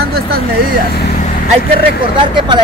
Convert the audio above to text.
Estas medidas. Hay que recordar que para